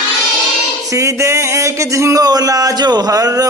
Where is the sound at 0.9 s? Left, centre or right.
Right.